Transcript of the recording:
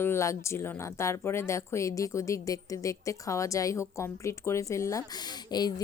লাগছিল না। তারপরে দেখো এদিক ওদিক দেখতে দেখতে খাওয়া যাই হোক কমপ্লিট করে ফেললাম। এই।